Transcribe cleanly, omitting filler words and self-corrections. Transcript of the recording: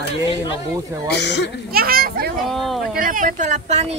En los buses o algo. ¿Qué es eso? ¿Por qué le he puesto la pan?